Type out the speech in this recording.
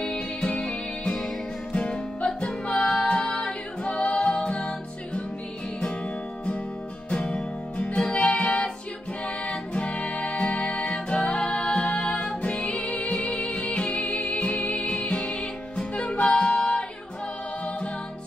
But the more you hold on to me, the less you can have of me. The more you hold on.